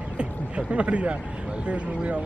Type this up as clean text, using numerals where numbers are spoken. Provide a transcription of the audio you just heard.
बढ़िया। फेसबुक।